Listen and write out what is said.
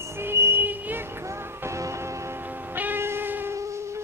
Seen you cry.